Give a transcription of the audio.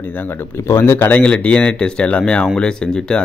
தான் கண்டுபிடிக்கும். இப்போ வந்து கடைங்களில் டிஎன்ஏ டெஸ்ட் எல்லாமே அவங்களே செஞ்சுட்டு.